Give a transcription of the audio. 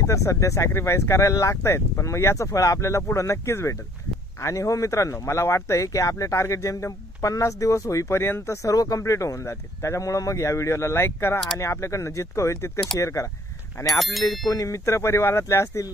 तर सध्या सॅक्रिफाईस करायला लागतायत, पण मग याचं फळ आपल्याला पुढं नक्कीच भेटेल. आणि हो मित्रांनो, मला वाटतंय की आपले टार्गेट जेमतेम 50 दिवस होईपर्यंत सर्व कंप्लीट होऊन जातील. त्याच्यामुळं मग या व्हिडिओला लाईक करा आणि आपल्याकडनं जितकं होईल तितकं शेअर करा. आणि आपले कोणी मित्र परिवारातले असतील.